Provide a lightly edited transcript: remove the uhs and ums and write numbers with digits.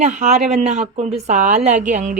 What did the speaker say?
ಹಾರವನ್ನು ಹಾಕ್ಕೊಂಡು ಸಾಲಾಗಿ ಅಂಗಡಿ.